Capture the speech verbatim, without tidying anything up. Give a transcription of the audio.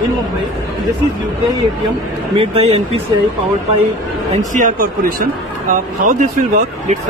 In Mumbai. This is U P I A T M made by N P C I, powered by N C R Corporation. Uh, how this will work, let's